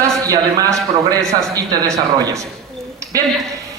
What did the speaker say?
Y además progresas y te desarrollas. Bien.